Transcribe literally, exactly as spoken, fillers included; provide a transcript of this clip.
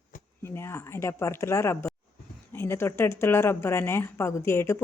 പിന്നെ അതിന്റെ അപ്പുറത്തുള്ള റബ്ബർ, അതിന്റെ തൊട്ടടുത്തുള്ള റബ്ബർ തന്നെ പകുതിയായിട്ട്.